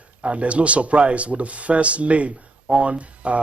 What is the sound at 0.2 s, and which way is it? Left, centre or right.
Speech, right.